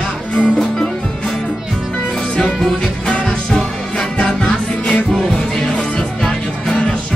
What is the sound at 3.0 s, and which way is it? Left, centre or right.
Music, left.